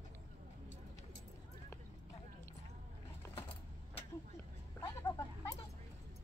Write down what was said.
Find it, Popa. Find it.